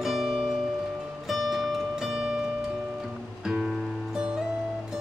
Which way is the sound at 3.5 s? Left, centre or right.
Centre.